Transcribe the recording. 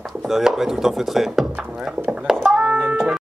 Non, mais pas tout le temps feutré. Ouais, là, il y a une toile.